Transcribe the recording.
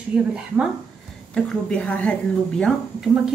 شوية باللحمه تاكلوا بها هاد اللوبيا. نتوما.